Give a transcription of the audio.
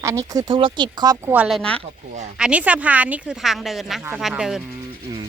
อันนี้คือธุรกิจครอบครัวเลยนะ ครอบครัว อันนี้สะพานนี่คือทางเดินนะสะพานเดิน อืม